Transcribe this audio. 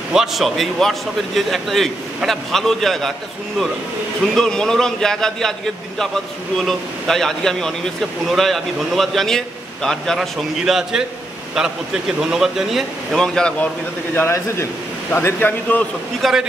Workshop, এই ওয়ার্কশপের যে একটা ভালো জায়গা, একটা সুন্দর সুন্দর মনোরম জায়গা দিয়ে আজকের দিনটা আপাতত শুরু হলো। তাই আজকে আমি অনিমেষকে পুনরায় আমি ধন্যবাদ জানিয়ে, তার যারা সঙ্গীরা আছে তারা প্রত্যেককে ধন্যবাদ জানিয়ে, এবং যারা গড়বেতা থেকে যারা এসেছেন তাদেরকে আমি তো সত্যিকারের।